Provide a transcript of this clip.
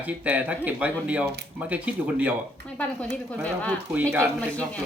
คิดแต่ถ้าเก็บไว้คนเดียว มันก็คิดอยู่คนเดียวอะ ไม่ป้าเป็นคนที่เป็นคนแบบว่า มันต้องพูดคุยกัน ไม่เก็บมาคิดไง เป็นครอบครัว